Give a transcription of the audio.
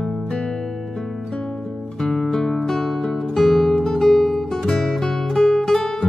(no speech)